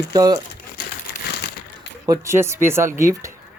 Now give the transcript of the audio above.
গিফটটা হচ্ছে special gift.